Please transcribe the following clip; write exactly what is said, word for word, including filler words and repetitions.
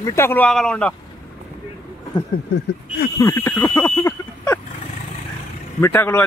मिठा खुलवा का लौंडा। मिठा खुलवा, मिठा खुलवा।